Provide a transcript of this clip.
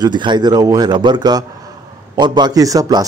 जो दिखाई दे रहा है वो है रबर का और बाकी हिस्सा प्लास्टिक।